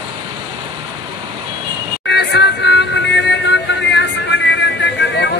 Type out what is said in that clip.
ऐसा कां बनेरे दा, कदें इस बनेरे ते कदें उस।